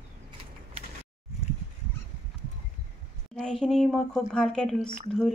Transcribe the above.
বিলাহীখিনি মই খুব ভালকৈ ধুই।